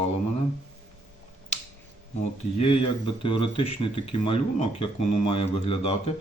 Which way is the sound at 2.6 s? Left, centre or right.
Centre.